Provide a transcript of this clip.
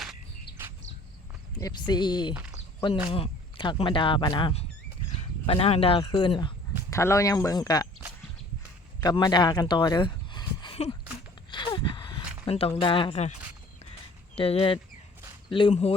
FC คนหนึ่งทักมาด่าป้านาง ป้านางด่าคืนเหรอ ถ้าเรายังเบิ่งกะกลับมาด่ากันต่อเด้อ มันต้องด่าค่ะ เดี๋ยวจะลืมหู